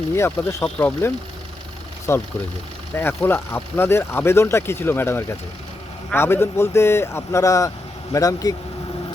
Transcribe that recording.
নিয়ে আপনাদের সব প্রবলেম সলভ করেছে। তা এখন আপনাদের আবেদনটা কী ছিল ম্যাডামের কাছে? আবেদন বলতে আপনারা ম্যাডামকে